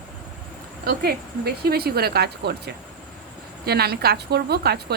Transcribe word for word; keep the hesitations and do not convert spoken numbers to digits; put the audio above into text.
ওকে, বেশি বেশি করে কাজ করছে যে না, আমি কাজ করব, কাজ।